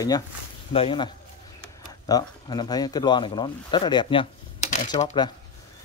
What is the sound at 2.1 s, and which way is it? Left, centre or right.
Speech, centre.